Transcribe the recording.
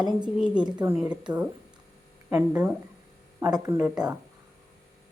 4 inch വീതിയിൽ തുണിയെടുത്തു. രണ്ട് മടക്കുണ്ട് കേട്ടോ.